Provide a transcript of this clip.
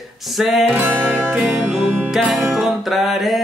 Sé que nunca encontraré.